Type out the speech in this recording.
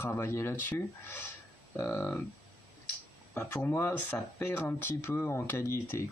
Travailler là-dessus. Pour moi, ça perd un petit peu en qualité.